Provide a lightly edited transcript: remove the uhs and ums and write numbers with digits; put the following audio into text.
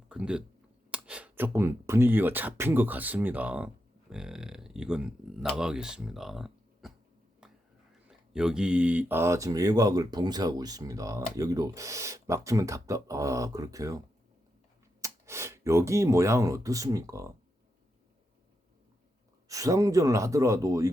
근데 조금 분위기가 잡힌 것 같습니다. 예, 이건 나가겠습니다. 여기 지금 외곽을 봉쇄하고 있습니다. 여기도 막히면 답답, 그렇게요. 여기 모양은 어떻습니까? 수상전을 하더라도.